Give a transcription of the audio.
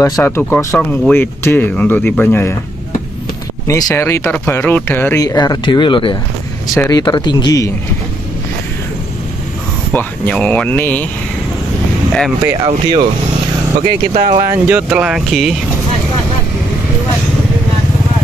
210 WD untuk tipenya ya. Ini seri terbaru dari RDW lur ya. Seri tertinggi. Wah, nyawa nih MP Audio. Oke, kita lanjut lagi.